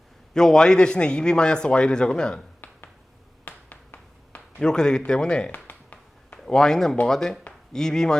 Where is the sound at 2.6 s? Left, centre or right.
Left.